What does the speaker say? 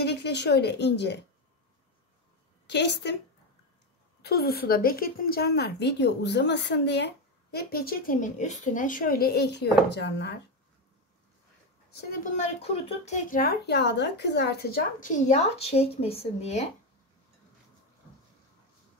Öncelikle şöyle ince kestim. Tuzlu suda beklettim canlar, video uzamasın diye. Ve peçetemin üstüne şöyle ekliyorum canlar. Şimdi bunları kurutup tekrar yağda kızartacağım ki yağ çekmesin diye.